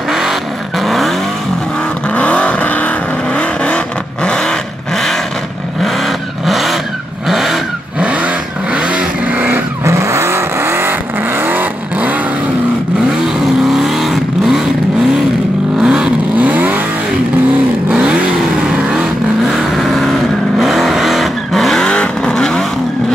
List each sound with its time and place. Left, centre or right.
0.1 s vehicle: centre
2.1 s vehicle: left
6.4 s vehicle: centre
8.0 s vehicle: right
9.8 s vehicle: right
11.4 s vehicle: right
13.7 s vehicle: centre
15.8 s vehicle: centre
16.3 s vehicle: right
19.5 s vehicle: centre
21.8 s vehicle: centre